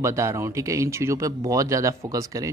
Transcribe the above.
बता रहा हूँ, ठीक है। इन चीज़ों पे बहुत ज़्यादा फोकस करें।